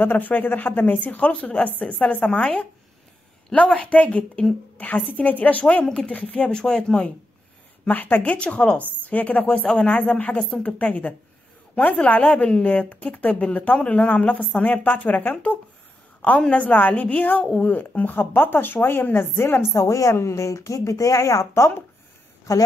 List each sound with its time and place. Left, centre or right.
0.0 s a woman's voice: left
3.6 s a woman's voice: left
6.5 s speech: centre
7.9 s a woman's voice: left
8.4 s a woman's voice: left
9.0 s a woman's voice: left
12.6 s a woman's voice: left
18.2 s speech: left
19.7 s a woman's voice: left